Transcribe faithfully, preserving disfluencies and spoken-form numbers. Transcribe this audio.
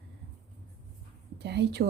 จะให้โชว์